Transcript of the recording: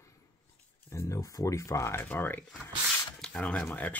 And no 45. All right. I don't have my extra.